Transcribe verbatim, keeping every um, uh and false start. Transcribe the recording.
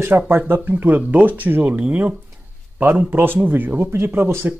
Deixar a parte da pintura do tijolinho para um próximo vídeo. Eu vou pedir para você